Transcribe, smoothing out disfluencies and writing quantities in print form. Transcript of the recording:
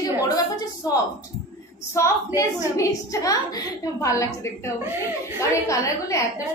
বড় ব্যাপার হচ্ছে সফটনেস জিনিসটা ভালো লাগছে দেখতে অবশ্যই, কারণ এই কালারগুলো এত।